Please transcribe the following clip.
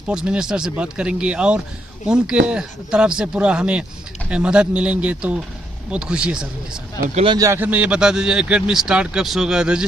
Sports minister से बात करेंगे और उनके तरफ से पूरा हमें मदद मिलेंगे, तो बहुत खुशी है सर उनके साथ। कल्याण जी, आखिर में ये बता दीजिए, एकेडमी स्टार्ट कब से होगा?